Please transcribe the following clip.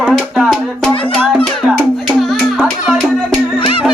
তারে কবজা কইরা। আজরাইল।